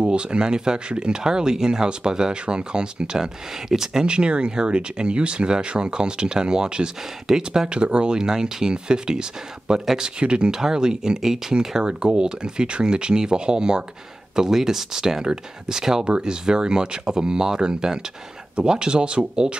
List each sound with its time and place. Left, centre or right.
0.0 s speech: right
4.0 s speech: right
11.9 s speech: right